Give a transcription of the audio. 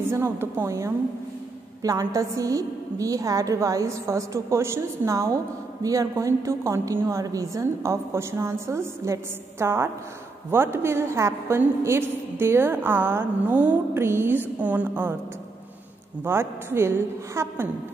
Of the poem Plant a Seed. We had revised first two questions. Now we are going to continue our revision of question answers. Let's start. What will happen if there are no trees on earth? What will happen?